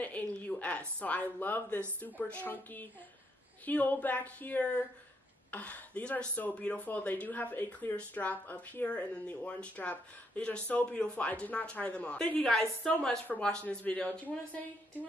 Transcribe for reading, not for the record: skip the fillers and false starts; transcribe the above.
In US. So I love this super chunky heel back here. These are so beautiful. They do have a clear strap up here and then the orange strap. These are so beautiful. I did not try them on. Thank you guys so much for watching this video. Do you want to say?